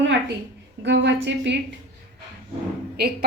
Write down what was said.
वाटी गव्हाचे पीठ, एक.